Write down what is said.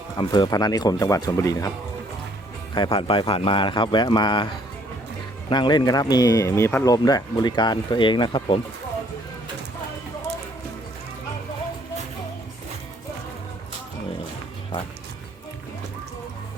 อำเภอพนัสนิคมจังหวัดชลบุรีนะครับ ใครผ่านไปผ่านมานะครับ แวะมา นั่งเล่นกันครับ มีพัดลมด้วยบริการตัวเองนะครับผม นี่ครับ